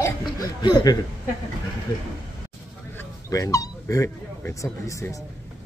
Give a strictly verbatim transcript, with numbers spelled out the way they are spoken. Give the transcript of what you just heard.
When, wait, wait, when somebody says,